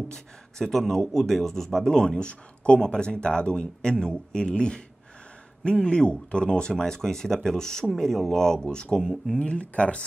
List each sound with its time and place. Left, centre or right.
0.1 s a man's voice: centre
9.3 s speech: left